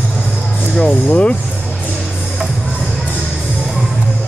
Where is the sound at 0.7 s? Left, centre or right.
Left.